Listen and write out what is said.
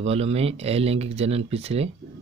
वालों में अलैंगिक जनन पिछले।